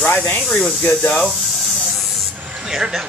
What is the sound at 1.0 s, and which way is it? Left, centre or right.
Speech, centre.